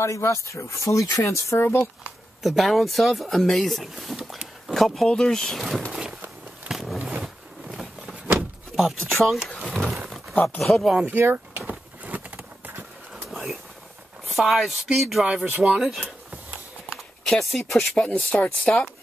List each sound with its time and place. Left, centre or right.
0.0 s speech: left
1.6 s speech: left
2.4 s speech: centre
6.7 s a sound: centre
8.4 s vehicle: centre
9.2 s speech: centre
10.3 s speech: left
10.6 s speech: centre
11.1 s speech: right
11.6 s a sound: right
13.3 s a sound: centre
14.2 s speech: centre
17.3 s speech: centre